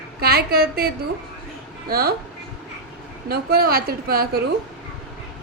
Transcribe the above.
काय करते तू? नको ना वातडपणा करू.